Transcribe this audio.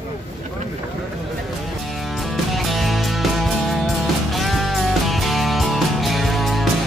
(no speech)